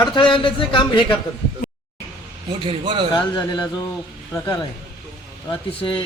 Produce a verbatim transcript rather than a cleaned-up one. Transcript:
अडथळे आणण्याचे काम हे करतात. काल झालेला जो प्रकार आहे तो अतिशय.